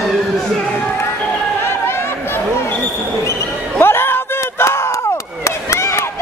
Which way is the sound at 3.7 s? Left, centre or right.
Left.